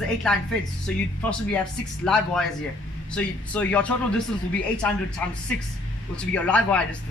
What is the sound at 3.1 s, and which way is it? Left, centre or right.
Speech, centre.